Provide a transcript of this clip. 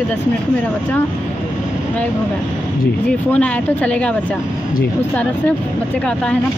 10 minute को मेरा बच्चा गायब हो गया। जी। जी, फ़ोन आया तो चलेगा बच्चा। जी। उस तरह से बच्चे का आता है ना।